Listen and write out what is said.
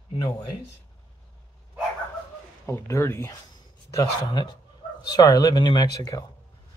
Noise. A little dirty. Dust on it. Sorry, I live in New Mexico.